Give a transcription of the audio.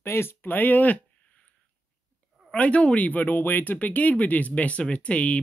Best player? I don't even know where to begin with this mess of a team.